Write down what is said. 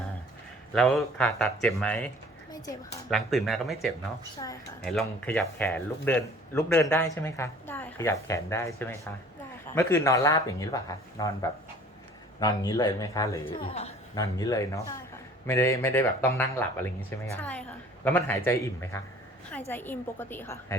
แล้วผ่าตัดเจ็บไหม ไม่เจ็บค่ะ หลังตื่นมาก็ไม่เจ็บเนาะ ใช่ค่ะ ไหนลองขยับแขนลุกเดินลุกเดินได้ใช่ไหมคะ ได้ค่ะ ขยับแขนได้ใช่ไหมคะ ได้ค่ะ เมื่อคืนนอนราบอย่างนี้หรือเปล่าคะนอนแบบ นอนอย่างนี้เลยไหมคะ หรือ ใช่ค่ะ นอนอย่างนี้เลยเนาะ ใช่ค่ะ ไม่ได้แบบต้องนั่งหลับอะไรอย่างนี้ใช่ไหมคะ ใช่ค่ะ แล้วมันหายใจอิ่มไหมคะ หายใจอิ่มปกติค่ะ หาย